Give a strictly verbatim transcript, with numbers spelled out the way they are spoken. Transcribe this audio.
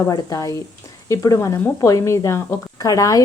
పడతాయి. ఇప్పుడు మనము పొయ్యి మీద ఒక కడాయి.